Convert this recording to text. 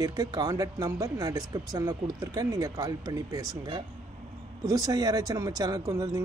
இருக்குது. Contact number நான் டிஸ்கிரிப்ஷனில் கொடுத்துருக்கேன், நீங்கள் கால் பண்ணி பேசுங்க. புதுசாக யாராச்சும் நம்ம சேனலுக்கு வந்திருந்தீங்கன்னா.